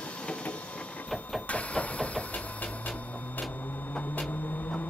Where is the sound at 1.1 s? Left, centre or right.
Centre.